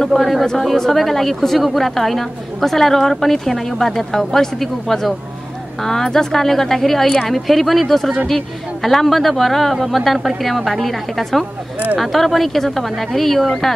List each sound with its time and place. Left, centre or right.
0.1 s speech: centre